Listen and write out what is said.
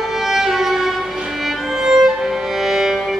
(no speech)